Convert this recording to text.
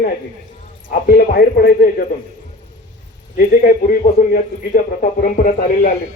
नाही. आपल्याला बाहेर पडायचं याच्यातून. जे जे काही पूर्वीपासून या चुकीच्या प्रथा परंपरा चाललेल्या आल्या.